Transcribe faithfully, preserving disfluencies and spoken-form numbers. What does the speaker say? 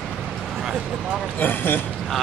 All right.